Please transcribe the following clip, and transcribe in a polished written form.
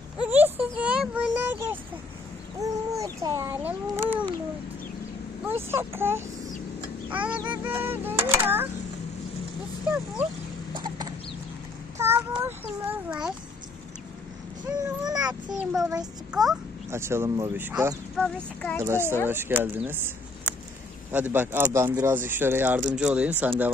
Bugün size bunu göster. Bu yumurta yani, bu yumurta. Bu sakız. Yani bebeğe dönüyor. İşte bu. Tablosumuz var. Şimdi bunu açayım babişko. Açalım babişko. Babişko açayım. Arkadaşlar hoş geldiniz. Hadi bak al, ben birazcık şöyle yardımcı olayım. Sen devam.